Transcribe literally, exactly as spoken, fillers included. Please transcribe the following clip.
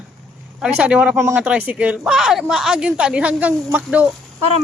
Ang sa di wala pa mga tricycle. Ma maagin tadi hanggang McDo. Para.